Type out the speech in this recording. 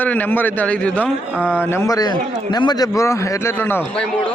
Number అయితే అడిగి చూద్దాం. నెంబర్ చెప్పు బ్రో, ఎట్లెట్లున్నావు?